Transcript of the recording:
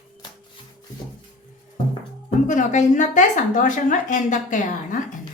നമുക്ക് നോക്കാം ഇന്നത്തെ സന്തോഷങ്ങൾ എന്തൊക്കെയാണ് എന്ന്.